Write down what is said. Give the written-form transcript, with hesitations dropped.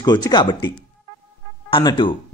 కాబట్టి. అన్నట్టు.